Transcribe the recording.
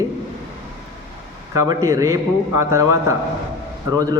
కాబట్టి రేపు ఆ తర్వాత రోజులు.